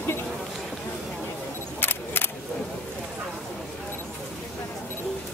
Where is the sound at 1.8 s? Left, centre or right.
Left.